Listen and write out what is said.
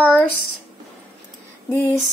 This.